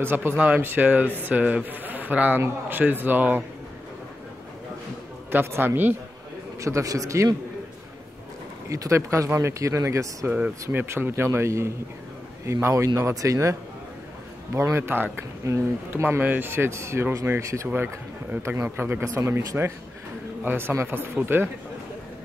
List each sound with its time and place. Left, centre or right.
0.0 s speech: right
5.3 s speech: right
6.6 s speech: right
8.6 s speech: right
10.2 s speech: right
11.2 s speech: right
15.4 s speech: right
15.9 s speech: right
18.6 s speech: right